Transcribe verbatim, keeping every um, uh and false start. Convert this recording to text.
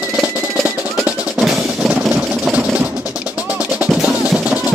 (no speech)